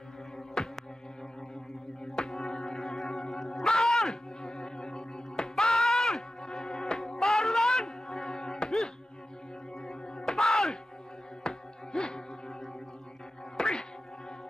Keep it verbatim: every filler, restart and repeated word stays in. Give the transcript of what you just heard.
Bağır! Bağır! Bağır ulan! Bağır!